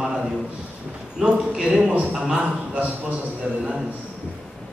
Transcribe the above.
A Dios. No queremos amar las cosas terrenales.